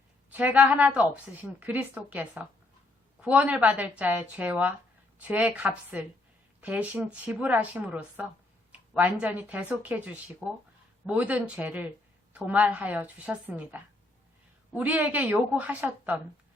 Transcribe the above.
죄가 하나도 없으신 그리스도께서 구원을 받을 자의 죄와 죄의 값을 대신 지불하심으로써 완전히 대속해 주시고 모든 죄를 도말하여 주셨습니다. 우리에게 요구하셨던